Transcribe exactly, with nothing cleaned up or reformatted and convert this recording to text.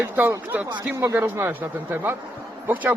Kto, kto, z kim mogę rozmawiać na ten temat? Bo chciałbym.